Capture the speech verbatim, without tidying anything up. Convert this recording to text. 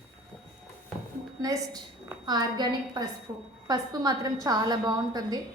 Next organic పసుపు. పసుపు మాత్రం చాలా బాగుంటుంది.